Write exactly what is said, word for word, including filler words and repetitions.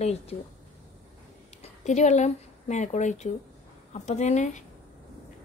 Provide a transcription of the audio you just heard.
ഒഴിച്ചു, ഇത്തിരി വെള്ളം മേലക്കൂടെ ഒഴിച്ചു. അപ്പം തന്നെ.